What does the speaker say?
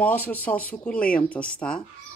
Mostro só suculentas, tá?